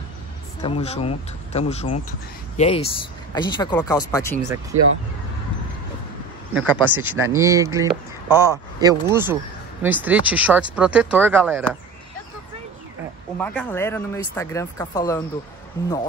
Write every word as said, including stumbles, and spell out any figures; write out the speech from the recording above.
Tamo junto, tamo junto. E é isso. A gente vai colocar os patinhos aqui, ó. Meu capacete da Niggli. Ó, eu uso no Street Shorts protetor, galera. Eu tô perdida. É, uma galera no meu Instagram fica falando: nossa,